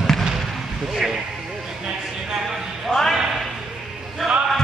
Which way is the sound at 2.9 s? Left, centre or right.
Centre.